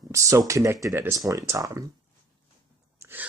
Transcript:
so connected at this point in time.